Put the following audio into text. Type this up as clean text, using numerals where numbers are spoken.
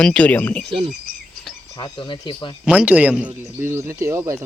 મંચુરિયમની. શેનું? ખાતો નથી પણ. મંચુરિયમની. એટલે બીજું નથી હો ભાઈ.